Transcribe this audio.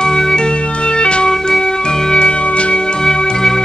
(no speech)